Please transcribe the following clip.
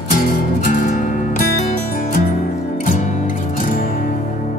(no speech)